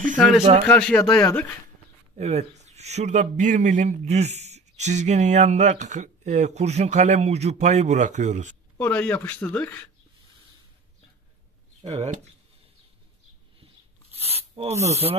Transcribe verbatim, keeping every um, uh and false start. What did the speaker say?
Bir tanesini Şurada- karşıya dayadık. Evet. Şurada bir milim düz çizginin yanında e, kurşun kalem ucu payı bırakıyoruz. Orayı yapıştırdık. Evet. Ondan sonra